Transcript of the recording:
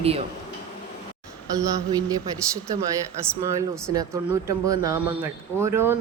അള്ളാഹുവിന്റെ പരിശുദ്ധമായ അസ്മാഉൽ ഹുസ്ന 99 നാമങ്ങൾ ഓരോ.